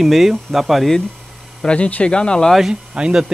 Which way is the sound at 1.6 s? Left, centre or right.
Left.